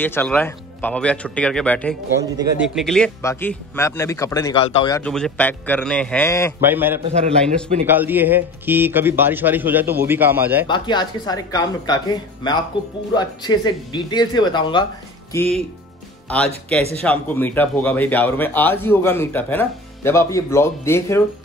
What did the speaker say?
ये चल रहा है, पापा भी आज छुट्टी करके बैठे, कौन जीतेगा देखने के लिए। बाकी मैं अपने अभी कपड़े निकालता हूँ यार जो मुझे पैक करने हैं। भाई मैंने अपने सारे लाइनर्स भी निकाल दिए हैं कि कभी बारिश वारिश हो जाए तो वो भी काम आ जाए। बाकी आज के सारे काम निपटा के मैं आपको पूरा अच्छे से डिटेल से बताऊंगा कि आज कैसे शाम को मीटअप होगा भाई ब्यावर में। आज ही होगा मीटअप, है ना। जब आप ये ब्लॉग देख रहे हो।